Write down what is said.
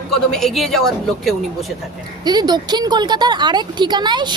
কদমে এগিয়ে যাওয়ার লক্ষ্যে উনি বসে থাকেন। দিদি, দক্ষিণ কলকাতার আরেক ঠিকানায়।